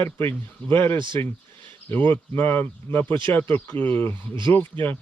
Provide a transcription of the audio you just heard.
Серпень, вересень, от на початок жовтня.